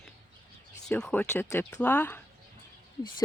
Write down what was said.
Все хоче тепла, все.